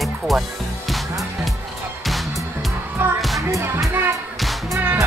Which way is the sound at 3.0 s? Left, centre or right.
Right.